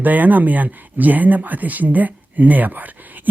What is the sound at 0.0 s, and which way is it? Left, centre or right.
Speech, right.